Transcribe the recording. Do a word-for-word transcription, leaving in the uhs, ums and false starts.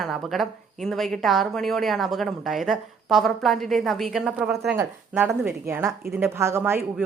അപകടം. ഇന്ന് വൈകിട്ട് ആറു മണിയോടെയാണ് അപകടമുണ്ടായത്. പവർ പ്ലാന്റിന്റെ നവീകരണ പ്രവർത്തനങ്ങൾ നടന്നു വരികയാണ്. ഇതിന്റെ ഭാഗമായി.